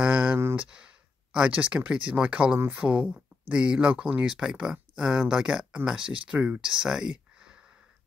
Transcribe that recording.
And I just completed my column for the local newspaper, and I get a message through to say